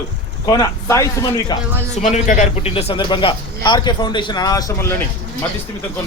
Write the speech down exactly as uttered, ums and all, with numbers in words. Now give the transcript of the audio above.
కోన సాయి సుమన్విక సుమన్విక గారి పుట్టినరోజు సందర్భంగా ఆర్కే ఫౌండేషన్ అనాథాశ్రమంలోని మతిస్థిమితం.